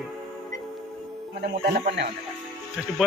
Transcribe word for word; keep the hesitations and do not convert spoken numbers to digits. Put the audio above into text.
मध्ये मुतायला पण नाही होणार.